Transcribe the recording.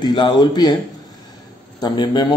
Ventilado el pie. También vemos